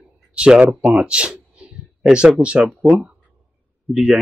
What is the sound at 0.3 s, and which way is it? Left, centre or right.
Speech, centre.